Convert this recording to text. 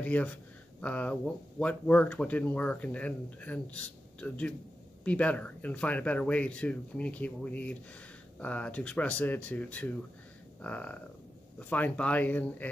Idea of what worked, what didn't work, and be better and find a better way to communicate what we need, to express it, to find buy-in.